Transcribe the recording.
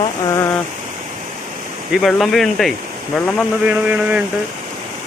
ഈ വെള്ളം വീണിട്ടേ, വെള്ളം വന്ന് വീണ് വീണ് വീണിട്ട്.